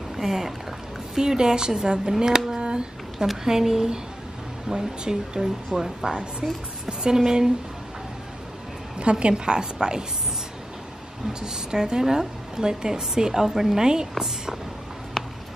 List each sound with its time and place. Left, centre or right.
0.1 s speech: centre
1.1 s a woman's voice: right
2.6 s a sound: right
3.4 s a woman's voice: centre
6.4 s a woman's voice: centre
6.9 s a woman's voice: right
8.9 s a woman's voice: right
11.4 s a woman's voice: right